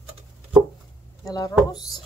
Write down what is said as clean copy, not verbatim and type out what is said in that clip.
El arroz.